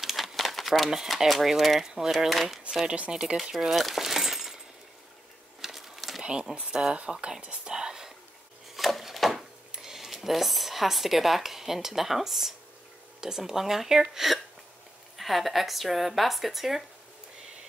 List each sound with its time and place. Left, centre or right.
0.0 s speech: centre
2.6 s speech: centre
3.7 s glass: centre
5.6 s a sound: centre
6.2 s speech: centre
8.7 s wood: centre
9.7 s speech: centre